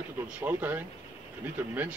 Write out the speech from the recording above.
Door de sloten heen genieten mensen.